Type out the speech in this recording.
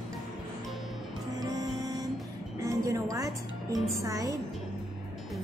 And you know what? Inside,